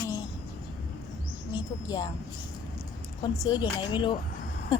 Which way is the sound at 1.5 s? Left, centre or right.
Centre.